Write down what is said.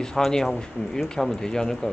4니 하고 싶으면 이렇게 하면 되지 않을까?